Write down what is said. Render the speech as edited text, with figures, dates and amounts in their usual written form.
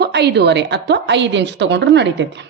5.5 ಅಥವಾ 5 ಇಂಚ್ ತೊಗೊಂಡ್ರು ನಡಿತೈತಿ.